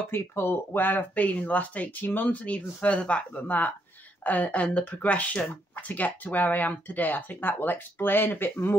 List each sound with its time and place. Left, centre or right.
0.1 s speech: left